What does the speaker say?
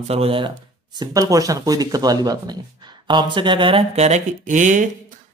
Answer हो जाएगा। Simple question, कोई दिक्कत वाली बात नहीं है। अब हमसे क्या कह रहा है, कह रहा है कि ए